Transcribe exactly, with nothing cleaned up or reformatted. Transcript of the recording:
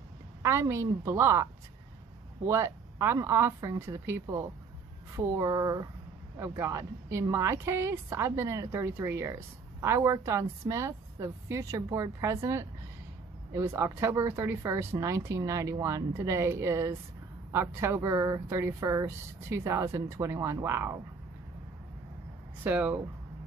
I mean blocked, what I'm offering to the people for, oh God. In my case, I've been in it thirty-three years. I worked on Smith, the future board president. It was October thirty-first, nineteen ninety-one. Today is October thirty-first, two thousand twenty-one. Wow. So